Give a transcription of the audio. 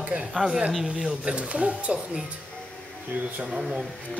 Oude en nieuwe wereld bij elkaar. Het klopt toch niet? Zie je, dat zijn allemaal.